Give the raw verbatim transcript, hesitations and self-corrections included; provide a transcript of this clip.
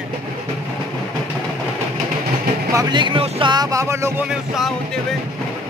Public में उत्साह, बाबा लोगों में उत्साह होते हुए।